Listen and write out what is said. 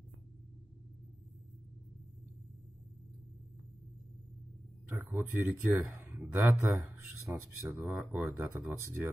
Так, вот Ереке дата 16:52, ой, дата 29.